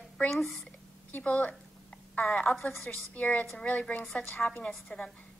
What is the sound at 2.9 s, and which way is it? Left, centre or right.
A woman's voice, left.